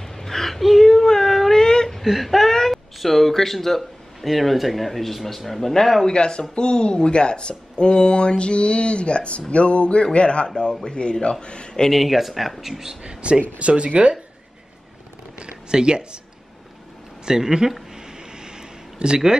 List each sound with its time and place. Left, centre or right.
0.0 s a sound: centre
0.8 s child singing: centre
1.6 s whimper: centre
2.0 s speech: centre
6.0 s speech: left
11.9 s speech: centre
13.0 s speech: right
15.3 s speech: right
17.2 s speech: centre
18.4 s a sound: centre